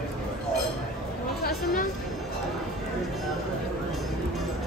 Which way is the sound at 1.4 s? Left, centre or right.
Left.